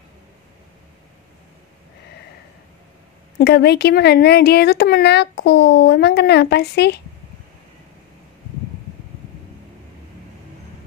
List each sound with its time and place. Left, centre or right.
3.3 s speech: left